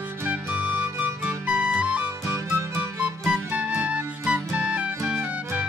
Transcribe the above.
(no speech)